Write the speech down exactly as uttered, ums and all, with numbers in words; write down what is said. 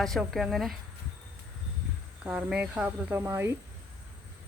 ആകാശമൊക്കെ അങ്ങനെ കാർമേഘാവൃതമായി.